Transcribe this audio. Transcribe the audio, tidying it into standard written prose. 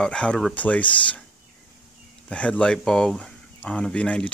How to replace the headlight bulb on a V92.